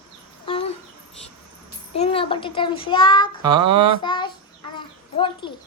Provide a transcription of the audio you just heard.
રીંગણા બટેટાનું શાક, છાશ અને રોટલી.